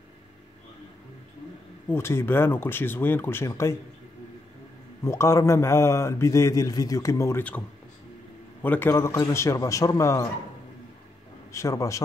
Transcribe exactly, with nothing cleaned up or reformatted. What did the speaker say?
وتيبان وكلشي زوين، كلشي نقي، مقارنة مع البداية ديال الفيديو كما وريتكم. ولكن راه تقريبا شي ربع شهور، ما شي ربع شهور.